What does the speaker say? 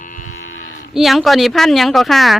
อีหยังก่อนนี่พันหยังก่อค่ะ